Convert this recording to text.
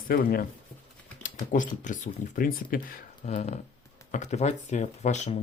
Населення також тут присутні. В принципі, активація по вашому.